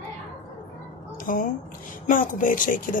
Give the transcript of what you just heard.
اهو مع كوباية شاي كده.